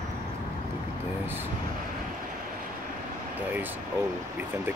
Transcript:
Look at this. That is all Vicente.